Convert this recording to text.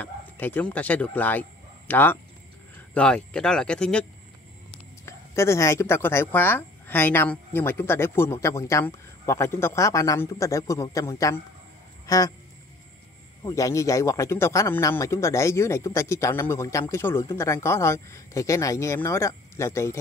Thì chúng ta sẽ được lợi. Đó. Rồi, cái đó là cái thứ nhất. Cái thứ hai, chúng ta có thể khóa 2 năm nhưng mà chúng ta để full 100%, hoặc là chúng ta khóa 3 năm chúng ta để full 100% ha. Dạng như vậy, hoặc là chúng ta khóa 5 năm mà chúng ta để dưới này chúng ta chỉ chọn 50% cái số lượng chúng ta đang có thôi. Thì cái này như em nói đó là tùy theo.